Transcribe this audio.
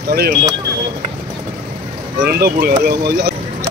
தலையை ரெண்டாக போடுங்க, அவ்வளோதான். அது ரெண்டாக போடுங்க. அது.